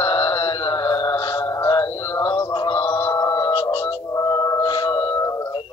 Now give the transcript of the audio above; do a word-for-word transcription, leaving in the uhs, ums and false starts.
إله إلا الله.